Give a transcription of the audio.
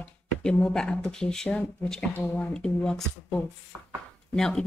your mobile application, whichever one, it works for both. Now, if